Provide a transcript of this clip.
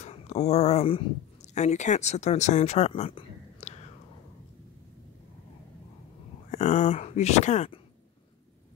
Or, and you can't sit there and say entrapment. You just can't.